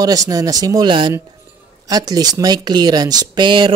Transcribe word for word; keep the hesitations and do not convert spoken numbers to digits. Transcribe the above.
Oras na nasimulan, at least may clearance, pero